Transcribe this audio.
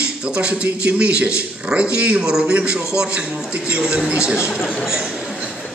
Та то ще тільки місяць. Радіємо, робимо, що хочемо, тільки один місяць.